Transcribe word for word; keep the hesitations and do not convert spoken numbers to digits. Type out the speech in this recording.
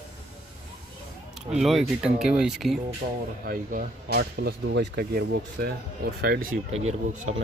लोहे की टंकी भाई इसकी। लो का और हाई का आठ प्लस दो का इसका गियर बॉक्स है और साइड शिफ्ट है गियर बॉक्स अपना।